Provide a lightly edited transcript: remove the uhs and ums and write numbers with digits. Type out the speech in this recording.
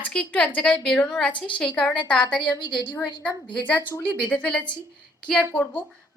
আজকে একটু এক জায়গায় বেরোনোর আছে, সেই কারণে তাড়াতাড়ি আমি রেডি হয়ে নিলাম। ভেজা চুলই বেঁধে ফেলেছি, কি আর করব।